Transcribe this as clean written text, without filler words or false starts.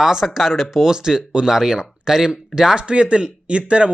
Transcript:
ഗാസക്കാരുടെ post ഒന്ന് അറിയണം. കാര്യം രാഷ്ട്രീയത്തിൽ ഇത്തരം